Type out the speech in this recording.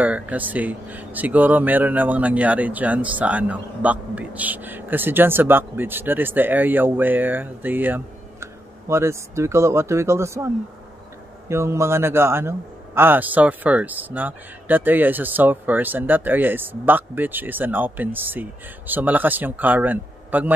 Kasi siguro meron namang nangyari dyan sa Back Beach. Kasi dyan sa Back Beach, that is the area where the, what do we call it? What do we call this one? Yung mga nag-ano? Ah, surfers, na? That area is a surfers and that area is Back Beach is an open sea. So malakas yung current. Pag may